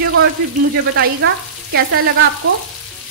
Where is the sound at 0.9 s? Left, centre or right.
Right.